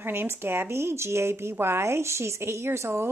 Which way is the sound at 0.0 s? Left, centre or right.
Right.